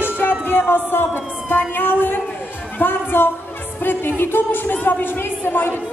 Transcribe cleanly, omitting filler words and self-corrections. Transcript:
22 osoby, wspaniały, bardzo sprytny. I tu musimy zrobić miejsce, moi.